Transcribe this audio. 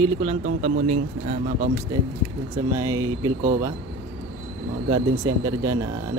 Pili ko lang tong Kamuning, mga ka-homestead, dun sa may Philcoa, mga garden center dyan na.